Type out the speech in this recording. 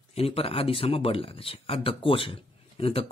એની પર આ દિશામાં બળ લાગે છે. આ ધક્કો છે, એને ધક્કો.